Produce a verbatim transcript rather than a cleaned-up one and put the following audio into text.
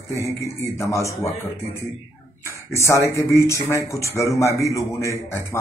हैं कि ईद नमाज हुआ करती थी। इस सारे के बीच में कुछ घरों में भी लोगों ने एहतमाम।